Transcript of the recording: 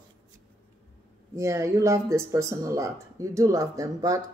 Yeah, you love this person a lot. You do love them, but